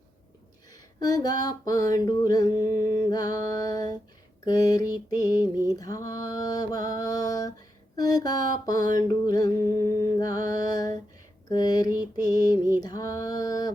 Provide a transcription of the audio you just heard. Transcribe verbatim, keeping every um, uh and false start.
अगा पांडुरंगा करीते मी धावा, अगा पांडुरंगा करीते मी धावा.